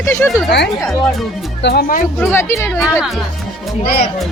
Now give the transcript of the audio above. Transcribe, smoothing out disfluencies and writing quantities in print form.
শুধু শুক্রবার দিন আর রবিবার দিন।